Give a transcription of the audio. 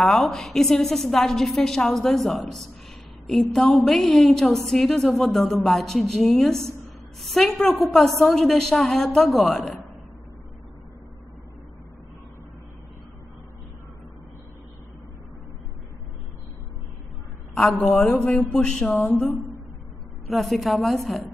E sem necessidade de fechar os dois olhos. Então, bem rente aos cílios, eu vou dando batidinhas, sem preocupação de deixar reto agora. Agora eu venho puxando pra ficar mais reto.